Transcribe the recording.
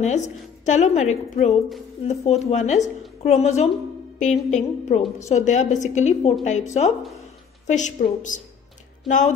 Is telomeric probe, and the fourth one is chromosome painting probe. So there are basically four types of fish probes. Now